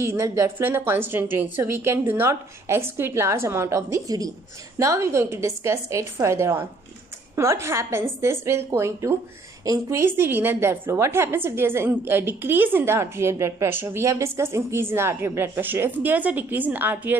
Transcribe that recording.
Renal blood flow in a constant range, so we can do not excrete large amount of the urine. Now we're going to discuss it further on. What happens? This will going to increase the renal blood flow. What happens if there is a decrease in the arterial blood pressure? We have discussed increase in arterial blood pressure. If there is a decrease in arterial